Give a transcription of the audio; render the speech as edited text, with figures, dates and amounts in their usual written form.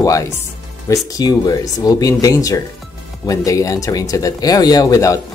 Otherwise, rescuers will be in danger when they enter into that area without.